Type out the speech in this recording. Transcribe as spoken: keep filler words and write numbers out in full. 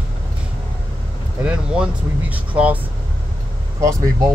And then once we reach Cross Cross Bay Bowl.